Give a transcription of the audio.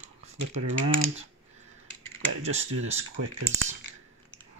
Flip it around. Gotta just do this quick because